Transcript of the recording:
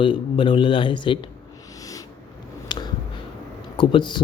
बनवलेला आहे सेट. खूपच.